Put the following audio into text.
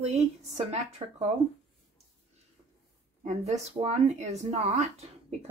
Symmetrical, and this one is not, because